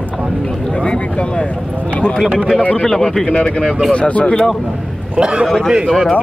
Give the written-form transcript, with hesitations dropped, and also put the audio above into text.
अभी भी कम है। खुरपी ला, खुरपी ला, खुरपी ला, खुरपी। किनारे किनारे दबा। खुरपी लाओ। खुरपी।